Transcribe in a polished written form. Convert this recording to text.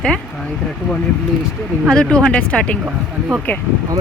ಈ ಥರ 200 ಇಷ್ಟು. ಅದು 200 ಸ್ಟಾರ್ಟಿಂಗು. ಓಕೆ.